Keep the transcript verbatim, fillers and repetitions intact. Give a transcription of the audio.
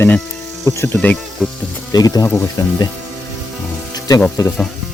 때는 고추도 내고 내기도 하고 그랬었는데 어, 축제가 없어져서.